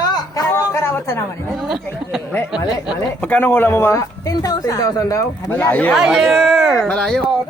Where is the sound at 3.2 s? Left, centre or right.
Left.